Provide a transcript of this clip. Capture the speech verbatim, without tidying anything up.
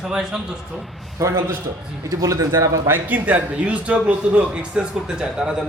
সবাই সন্তুষ্ট। সবাই সন্তুষ্ট। একটু বলে দেন, যারা আবার বাইক কিনতে আসবে, ইউজড হোক নতুন হোক, এক্সচেঞ্জ করতে চায়, তারা যেন।